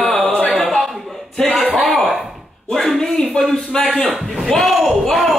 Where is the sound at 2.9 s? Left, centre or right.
Centre.